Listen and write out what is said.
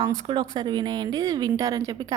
Songs కూడా ఒకసారి వినేయండి, వింటారని చెప్పి.